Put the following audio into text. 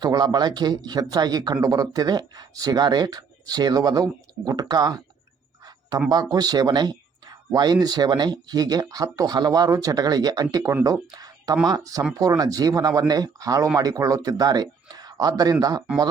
ವಸ್ತುಗಳ ಬಳಕೆ ಹೆಚ್ಚಾಗಿ ಕಂಡುಬರುತ್ತಿದೆ. ಸಿಗಾರೇಟ್ ಸೇದುವುದು, ಗುಟ್ಕಾ, ತಂಬಾಕು ಸೇವನೆ, ವೈನ್ ಸೇವನೆ, ಹೀಗೆ ಹತ್ತು ಹಲವಾರು ಚಟಗಳಿಗೆ ಅಂಟಿಕೊಂಡು ತಮ್ಮ ಸಂಪೂರ್ಣ ಜೀವನವನ್ನೇ ಹಾಳು ಮಾಡಿಕೊಳ್ಳುತ್ತಿದ್ದಾರೆ. ಆದ್ದರಿಂದ ಮೊದಲು.